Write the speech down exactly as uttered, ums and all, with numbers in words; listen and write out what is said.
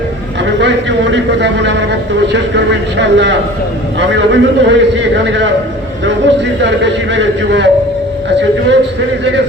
আমি কয়েকটি মৌলিক কথা বলে আমার বক্তব্য শেষ করবো ইনশাআল্লাহ। আমি অভিভূত হয়েছি এখানকার যে উপস্থিত তার বেশিরভাগের যুবক। আজকে যুবক শ্রেণী জেগেছে।